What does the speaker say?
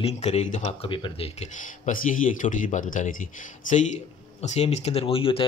Link करे एक दफ़ा आपका पेपर देख के। बस यही एक छोटी सी बात बतानी थी। सही सेम इसके अंदर वही होता है।